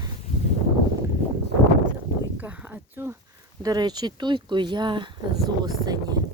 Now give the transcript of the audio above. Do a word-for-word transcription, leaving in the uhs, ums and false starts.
Це туйка. А цю, до речі, туйку я з осені.